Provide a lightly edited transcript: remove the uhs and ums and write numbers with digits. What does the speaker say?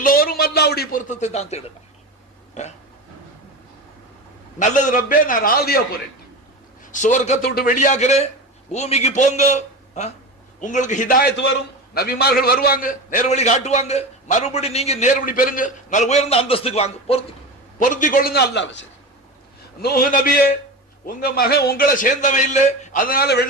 எல்லோரும் அல்லாஹ்வுடைய பொருத்தத்தை தான் தேடுனார். நல்லது ரப்பே, நான் ராதியா போறேன், சுவர்க்கத்தை விட்டு வெளியாக்குறேன், பூமிக்கு போங்க, உங்களுக்கு ஹிதாயத் வரும், நபிமார்கள் வருவாங்க, நேர்வழி காட்டுவாங்க, மறுபடி நீங்க நேர்வழி பெறுங்க, நல்ல உயர்ந்த அந்தஸ்துக்கு வாங்க, பொருத்தி கொள்ளுங்க அல்லாஹ். சரி, நூஹு நபியே, உங்க மகன் உங்களை சேர்ந்தவன் இல்லை, அதனால.